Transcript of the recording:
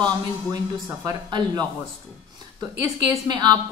Firm is going to suffer a loss too. तो इस case में आपको